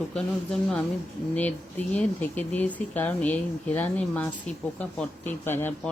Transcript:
শুকানোর জন্য আমি নেট দিয়ে ঢেকে দিয়েছি, কারণ এই ঘেরানে মাছি পোকা পড়তেই পারে। আর